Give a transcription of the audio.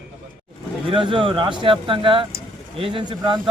ఈరోజు రాష్ట్ర వ్యాప్తంగా ఏజెన్సీ ప్రాంతం.